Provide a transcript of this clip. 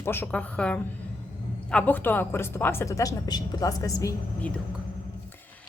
Пошуках, або хто користувався, то теж напишіть, будь ласка, свій відгук.